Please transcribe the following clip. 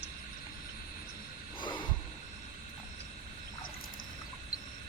(no speech)